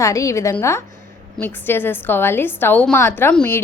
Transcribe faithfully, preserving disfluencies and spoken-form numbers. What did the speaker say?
ఈ విధంగా మిక్స్ చేసేసుకోవాలి. స్టవ్ మాత్రం మీడియం.